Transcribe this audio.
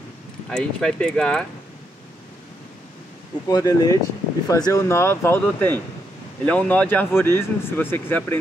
Aí a gente vai pegar o cordelete e fazer o nó Valdotain. Ele é um nó de arvorismo, se você quiser aprender.